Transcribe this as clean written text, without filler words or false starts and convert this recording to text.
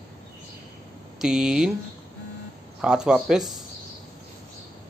3, हाथ वापस।